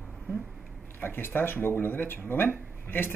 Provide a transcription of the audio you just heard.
Aquí está su lóbulo derecho, ¿lo ven? Este